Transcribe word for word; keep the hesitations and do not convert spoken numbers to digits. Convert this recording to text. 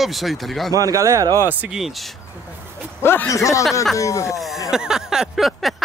Isso aí, tá ligado? Mano, galera, ó, seguinte. Pisou na merda ainda.